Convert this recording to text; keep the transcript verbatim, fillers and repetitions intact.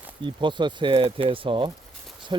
이 버섯에 대해서.